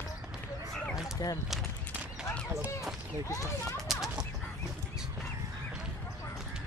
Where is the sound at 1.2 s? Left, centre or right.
Left.